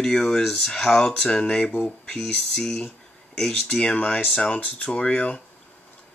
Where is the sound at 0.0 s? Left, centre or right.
Centre.